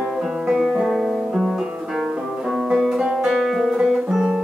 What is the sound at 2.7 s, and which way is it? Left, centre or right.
Music, centre.